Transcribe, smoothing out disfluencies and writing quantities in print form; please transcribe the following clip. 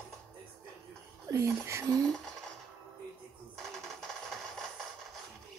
Là, il y a des gens.